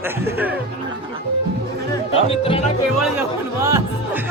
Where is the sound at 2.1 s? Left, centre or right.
Centre.